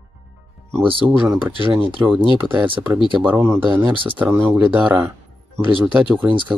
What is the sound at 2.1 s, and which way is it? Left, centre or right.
Speech, centre.